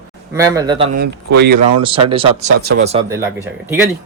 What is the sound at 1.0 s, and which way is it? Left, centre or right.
Speech, right.